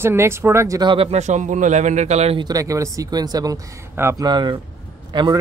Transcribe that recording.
Next product যেটা হবে আপনার সম্পূর্ণ ল্যাভেন্ডার কালারের ভিতরে, একেবারে সিকোয়েন্স এবং আপনার এমব্রয়ডারি।